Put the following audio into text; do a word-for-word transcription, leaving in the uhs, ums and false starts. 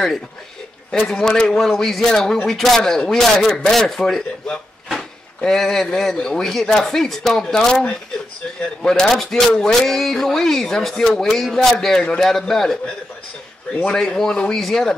It. That's one eight one Louisiana. We we trying to we out here barefooted, and and, and we getting our feet stomped on. But I'm still wading the weeds. I'm still wading out there, no doubt about it. one eight one Louisiana.